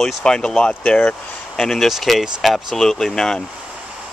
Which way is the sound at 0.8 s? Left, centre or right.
Left.